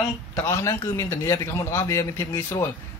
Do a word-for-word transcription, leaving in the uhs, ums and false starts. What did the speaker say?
ទាំងអស់ហ្នឹងគឺមានធានាពីក្រុមហ៊ុនទាំងអស់វាមានភាពងាយស្រួល។